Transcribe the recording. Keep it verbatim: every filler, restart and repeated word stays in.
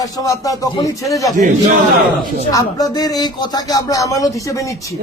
সময় আপনারা তখনই ছেড়ে যাবেন। আপনাদের এই কথাকে আমরা আমানত হিসেবে নিচ্ছি।